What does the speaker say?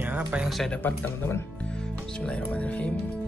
Apa yang saya dapat teman-teman? Bismillahirrahmanirrahim.